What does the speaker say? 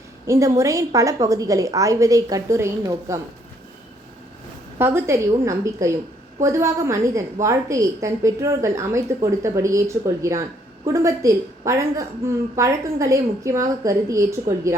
இந்த முறையின் பல பகுதிகளை ஆய்வதே இக்கட்டுரையின் நோக்கம். பகுத்தறிவும் நம்பிக்கையும். பொதுவாக மனிதன் வாழ்க்கையை தன் பெற்றோர்கள் அமைத்துக் கொடுத்தபடி ஏற்றுக் கொள்கிறான். குடும்பத்தில் பழக்கங்களே முக்கியமாகக் கருதி ஏற்றுக் கொள்கிறான்.